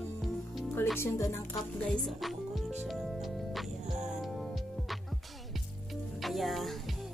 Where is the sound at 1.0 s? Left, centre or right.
Left.